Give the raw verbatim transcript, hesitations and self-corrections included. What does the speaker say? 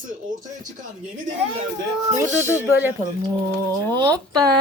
Ortaya çıkan yeni delillerde Dur dur dur, böyle yapalım. Hoppa.